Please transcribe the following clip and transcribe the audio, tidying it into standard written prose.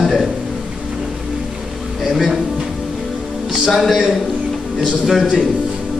Sunday. Amen. Sunday is the 13th.